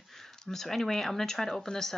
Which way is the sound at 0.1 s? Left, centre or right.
Centre.